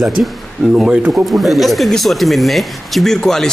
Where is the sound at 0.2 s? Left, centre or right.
Centre.